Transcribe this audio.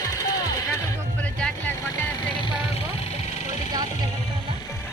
देखा तो वो बोले जाके लाग बाका देखे पाबो ओदे जाते देखा तो।